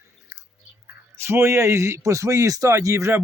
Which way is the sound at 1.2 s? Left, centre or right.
Right.